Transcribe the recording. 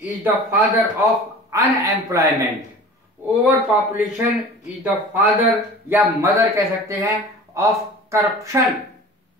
Is the father of unemployment. Over population is the father या mother कह सकते हैं ऑफ करप्शन।